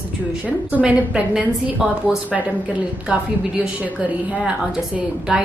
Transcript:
Situation. तो मैंने pregnancy और पोस्टपार्टम के रिलेटेड काफी वीडियो शेयर करी है, और जैसे डाइट।